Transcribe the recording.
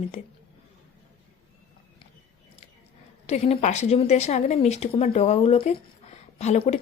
তো এখানে পাশের জমিতে এসে আগে না মিষ্টি কুমড়ার ডগাগুলোকে ভালো করে